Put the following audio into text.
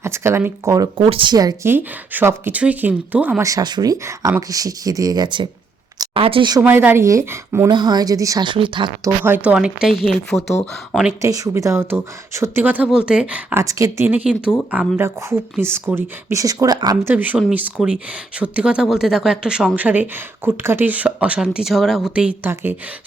আজকাল আমি করছি আর কি, সব কিছুই কিন্তু আমার শাশুড়ি আমাকে শিখিয়ে দিয়ে গেছে। আজ এই সময় দাঁড়িয়ে মনে হয় যদি শাশুড়ি থাকতো হয়তো অনেকটাই হেল্প হতো, অনেকটাই সুবিধা হতো। সত্যি কথা বলতে আজকের দিনে কিন্তু আমরা খুব মিস করি, বিশেষ করে আমি তো ভীষণ মিস করি। সত্যি কথা বলতে দেখো, একটা সংসারে খুটখাটি অশান্তি ঝগড়া হতেই থাকে।